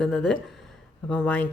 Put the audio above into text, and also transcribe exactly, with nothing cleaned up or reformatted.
അപ്പം വാങ്ങി.